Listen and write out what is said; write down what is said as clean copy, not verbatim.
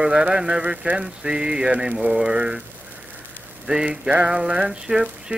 That I never can see anymore. The gallant ship, she